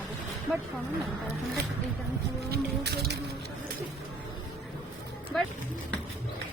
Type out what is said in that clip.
But শোনো না, but.